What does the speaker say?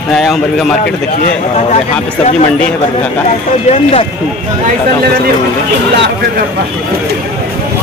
मैं आया हूँ बरबीघा मार्केट, देखिए, और यहाँ पे सब्जी मंडी है बरबीघा का।